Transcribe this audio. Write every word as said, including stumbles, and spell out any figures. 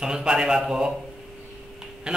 समझ पा रहे हैं बात को, है ना।